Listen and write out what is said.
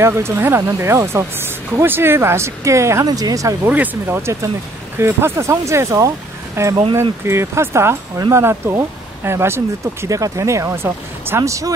예약을 좀 해놨는데요. 그래서 그곳이 맛있게 하는지 잘 모르겠습니다. 어쨌든 그 파스타 성지에서 먹는 그 파스타 얼마나 또 맛있는지 또 기대가 되네요. 그래서 잠시 후에.